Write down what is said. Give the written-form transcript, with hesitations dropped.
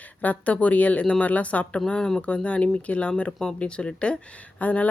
ரத்த பொரியல் இந்த மாதிரிலாம் சாப்பிட்டோம்னா நமக்கு வந்து அனிமிக் இல்லாமல் இருப்போம் அப்படின்னு சொல்லிட்டு. அதனால்.